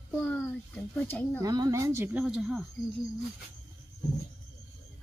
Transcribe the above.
Wow, chẳng có cháy nữa. Nó mà mẹ dịp lo cho hả?